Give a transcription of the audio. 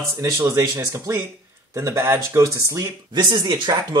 Once initialization is complete, then the badge goes to sleep. This is the attract mode.